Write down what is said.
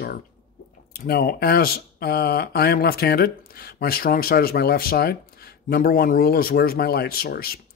Now, as I am left-handed, my strong side is my left side. Number one rule is where's my light source?